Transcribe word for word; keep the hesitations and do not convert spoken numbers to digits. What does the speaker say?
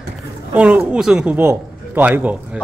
오늘 우승 후보 또 아니고.